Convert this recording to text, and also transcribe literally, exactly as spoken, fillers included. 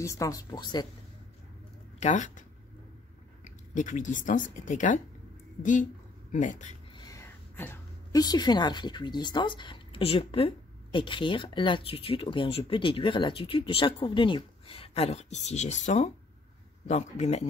Distance pour cette carte, l'équidistance est égale dix mètres. Alors, il suffit نعرف l'équidistance, je peux écrire l'altitude ou bien je peux déduire l'altitude de chaque courbe de niveau. Alors ici j'ai cent, donc.